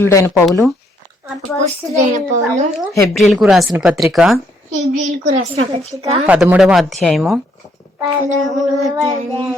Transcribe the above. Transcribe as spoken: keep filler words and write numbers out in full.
అపోస్తలుడైన పౌలు అపోస్తలుడైన పౌలు హెబ్రీయులకు రాసిన పత్రిక హెబ్రీయులకు రాసిన పత్రిక పదమూడవ అధ్యాయము పదమూడవ అధ్యాయము.